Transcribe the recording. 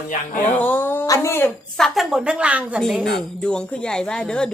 อย่างเดียว โอ้ อันนี้ซัดทั้งบนทั้งล่างสันเด้ นี่นี่ดวงคือใหญ่ว่าเด้อ